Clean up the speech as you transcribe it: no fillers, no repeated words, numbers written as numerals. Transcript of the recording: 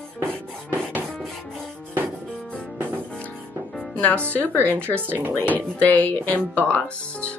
Now, super interestingly, they embossed